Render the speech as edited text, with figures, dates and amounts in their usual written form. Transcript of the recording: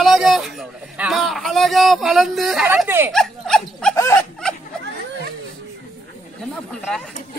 அழகா வளர்ந்து என்ன பண்ற?